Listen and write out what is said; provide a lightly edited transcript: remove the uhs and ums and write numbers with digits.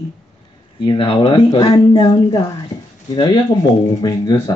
然後咧 The 佢， unknown God. 然後一個無名嘅神。